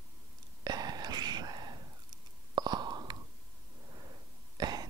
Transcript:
R O.